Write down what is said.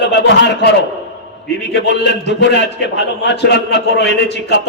ব্যবহার করো। বিবিকে বললেন, দুপুরে আজকে ভালো মাছ রান্না করো, এনেছি। কাতলা।